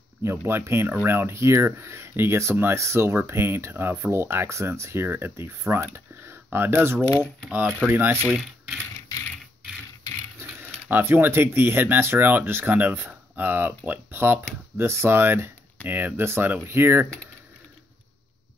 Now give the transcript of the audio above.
You know, black paint around here, and you get some nice silver paint for little accents here at the front. It does roll pretty nicely. If you want to take the Headmaster out, just kind of like pop this side and this side over here.